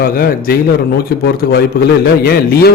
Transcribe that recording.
ஜெயிலரை நோக்கி போகிறதுக்கு வாய்ப்புகளே இல்லை. ஏன் லியோ?